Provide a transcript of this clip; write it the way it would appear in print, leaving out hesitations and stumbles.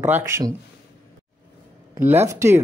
Contraction. Left.